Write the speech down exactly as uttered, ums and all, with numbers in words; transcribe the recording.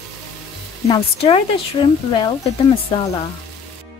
Now stir the shrimp well with the masala.